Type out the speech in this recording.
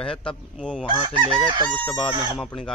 है, तब वो वहाँ से ले गए। तब उसके बाद में हम अपनी।